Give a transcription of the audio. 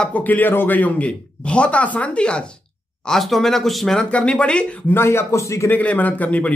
आपको क्लियर हो गई होंगी। बहुत आसान थी आज। आज तो हमें ना कुछ मेहनत करनी पड़ी, ना ही आपको सीखने के लिए मेहनत करनी पड़ी।